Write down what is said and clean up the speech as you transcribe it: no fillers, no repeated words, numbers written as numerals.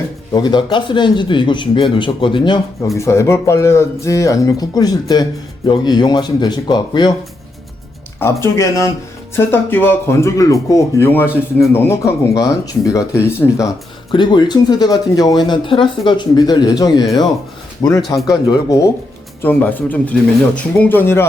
여기다 가스레인지도 이거 준비해 놓으셨거든요. 여기서 애벌 빨래라든지 아니면 국 끓이실 때 여기 이용하시면 되실 것 같고요. 앞쪽에는 세탁기와 건조기를 놓고 이용하실 수 있는 넉넉한 공간 준비가 되어 있습니다. 그리고 1층 세대 같은 경우에는 테라스가 준비될 예정이에요. 문을 잠깐 열고 좀 말씀을 좀 드리면요. 준공전이라